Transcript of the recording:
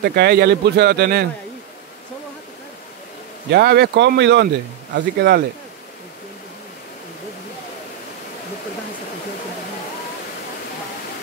Te caes, ya le puse a tener. Ya ves cómo y dónde. Así que dale. No perdas esa confianza en vos mismo.